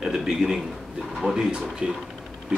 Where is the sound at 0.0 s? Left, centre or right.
Centre.